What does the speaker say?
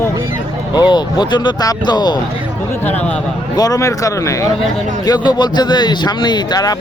ও, প্রচন্ড তাপদাহ, খুবই খারাপ আবার গরমের কারণে। গরমের জন্য। কেউ কেউ বলছে যে সামনেই তারা।